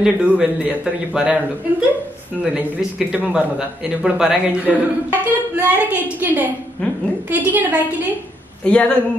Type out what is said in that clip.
Do well, എത്ര എനിക്ക് പറയാനുള്ളൂ. എന്ത്? ഒന്നുമില്ല, ഇംഗ്ലീഷ് കിട്ടുമ്പം പറഞ്ഞതാ, ഇനിയിപ്പോഴും പറയാൻ കഴിഞ്ഞില്ലല്ലോ. ബാക്കില് നേരെ കേറ്റിക്കണ്ടേ? ഉം, എന്ത്? കേറ്റിക്കണ്ടേ ബാക്കില്? ഈ അത്.